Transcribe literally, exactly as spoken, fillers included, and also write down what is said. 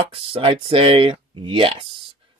I'd say yes.